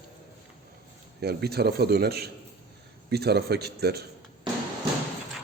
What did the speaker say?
Yani bir tarafa döner, bir tarafa kilitler.